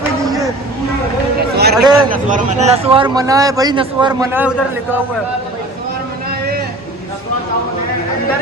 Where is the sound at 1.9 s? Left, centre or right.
Centre.